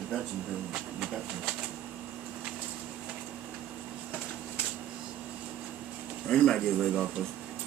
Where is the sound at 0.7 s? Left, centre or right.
Centre.